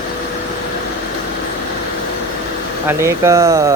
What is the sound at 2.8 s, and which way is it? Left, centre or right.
Speech, centre.